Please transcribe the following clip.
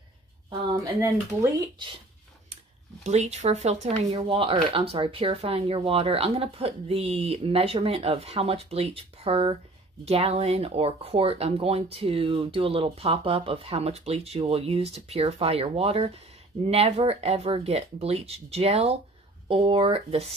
And then bleach. Bleach for filtering your water, or I'm sorry, purifying your water. I'm going to put the measurement of how much bleach per gallon or quart. I'm going to do a little pop-up of how much bleach you will use to purify your water. Never ever get bleach gel or the